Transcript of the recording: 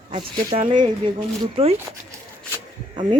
আজকে তাহলে এই বেগুন দুটোই আমি।